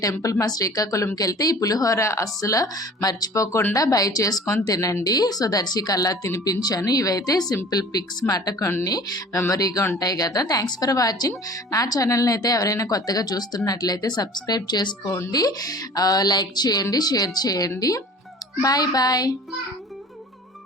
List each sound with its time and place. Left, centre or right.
0.0 s a woman's voice: left
8.8 s a woman's voice: left